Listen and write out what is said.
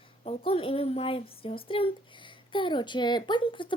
Балкон, і ми маємо з нього стрибнути. Коротше, потім просто.